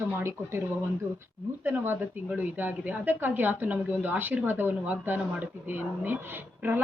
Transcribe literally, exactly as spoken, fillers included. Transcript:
ಮಾಡಿಕೊಟ್ಟಿರುವ ಒಂದು ನೂತನವಾದ ತಿಂಗಳು ಇದಾಗಿದೆ. ಅದಕ್ಕಾಗಿ ಆತ ನಮಗೆ ಒಂದು ಆಶೀರ್ವಾದವನ್ನು ವಾಗ್ದಾನ ಮಾಡುತ್ತಿದ್ದೇನೆ. ಪ್ರಲಾ.